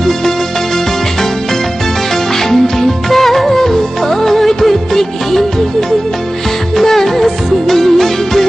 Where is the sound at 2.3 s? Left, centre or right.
Centre.